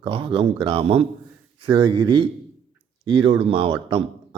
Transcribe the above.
காகம் கிராமம், சிவகிரி, ஈரோடு மாவட்டம்.